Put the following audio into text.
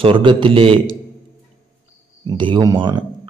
സ്വർഗത്തിലെ ദൈവമാണ്.